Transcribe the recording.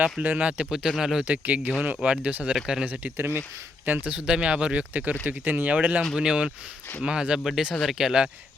आपलं नातेपुतेवरून आलं होतं केक घेऊन वाढदिवस साजरा करण्यासाठी. तर मी त्यांचासुद्धा मी आभार व्यक्त करतो की त्यांनी एवढ्या लांबून येऊन माझा बड्डे साजरा केला.